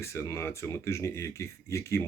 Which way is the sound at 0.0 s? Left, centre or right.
Left.